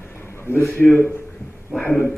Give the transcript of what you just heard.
Monsieur Mohamed.